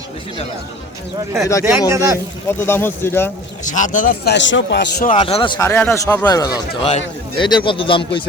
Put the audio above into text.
এটা কেমন, কত দাম হচ্ছে এটা? 7400, 500, 8000, 8,500 সব রয় বাজার হচ্ছে ভাই। এইটার কত দাম কইছে?